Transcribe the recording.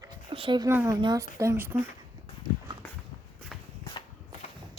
Şey falan oynarız demiştim.